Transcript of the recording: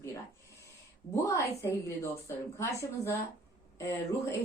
Bir ay. Bu ay sevgili dostlarım karşımıza ruh